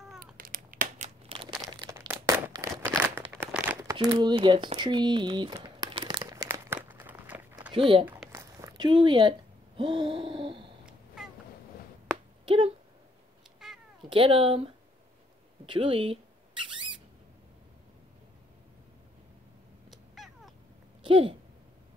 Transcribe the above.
Julie gets a treat. Juliet. Juliet. Get him. Get him. Julie. Get it.